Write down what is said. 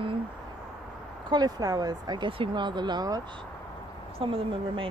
Cauliflowers are getting rather large. Some of them are remaining.